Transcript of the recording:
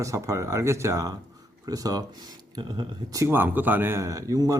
48 알겠지? 그래서 지금 아무것도 안 해. 6만.